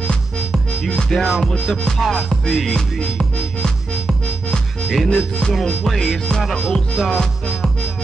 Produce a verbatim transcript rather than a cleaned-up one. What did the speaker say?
You down with the posse. In its own way, it's not an old style.